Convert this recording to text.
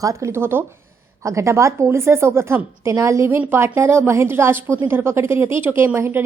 કરી લીધો હતો. આ ઘટના બાદ પોલીસે સૌપ્રથમ તેના live in partner Mahendra રાજપૂતની ધરપકડ કરી હતી. જોકે મહેન્દ્રની